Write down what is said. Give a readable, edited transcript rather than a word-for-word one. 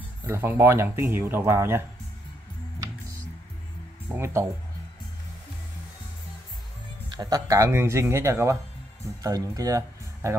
Đây là phần bo nhận tín hiệu đầu vào nha. Bốn cái tụ. Tất cả nguyên zin hết nha các bác. Từ những cái.